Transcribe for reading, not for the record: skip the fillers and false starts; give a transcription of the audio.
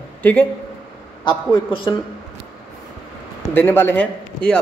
ठीक है, आपको एक क्वेश्चन देने वाले हैं, ये।